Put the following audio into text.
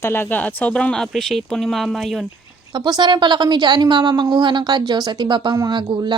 Talaga at sobrang na-appreciate po ni Mama yun. Tapos na rin pala kami dyan ni Mama manguha ng kadyos at iba pang mga gulay.